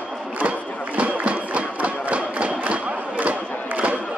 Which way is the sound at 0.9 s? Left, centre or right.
Right.